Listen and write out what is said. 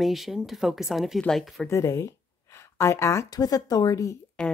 To focus on if you'd like for the day. I act with authority and